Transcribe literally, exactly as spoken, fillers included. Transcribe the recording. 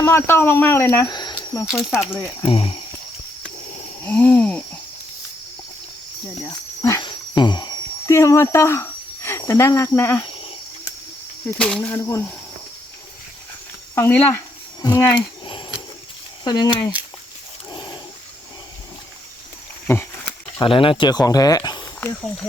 หม้อต้อมากๆเลยนะเหมือนคนสับเลยอะ อืม นี่เดี๋ยวเดี๋ยว อืม เตรียมมอต้อแต่น่ารักนะอะใส่ถุงนะคะทุกคน ฝั่งนี้ล่ะทำยังไงสับยังไง อะไรนะเจอของแท้ เจอของแท้